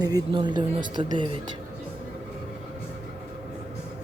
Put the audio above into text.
Від 0,99.